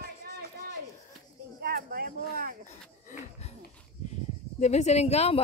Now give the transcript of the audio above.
Debe ser en gamba.